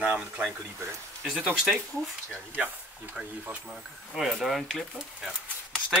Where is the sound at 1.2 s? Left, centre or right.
Centre.